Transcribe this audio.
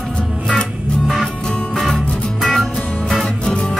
(no speech)